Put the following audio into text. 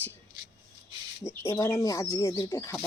এবার আমি আজকে এদেরকে খাবার।